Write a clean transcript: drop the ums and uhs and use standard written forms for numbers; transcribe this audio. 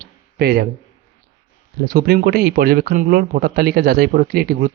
পেয়ে যাবে। তাহলে সুপ্রিম কোর্টে এই পর্যবেক্ষণগুলোর ভোটার তালিকা যাচাই প্রক্রিয়া একটি গুরুত্ব।